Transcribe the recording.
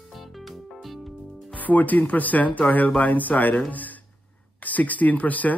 14% are held by insiders. 16%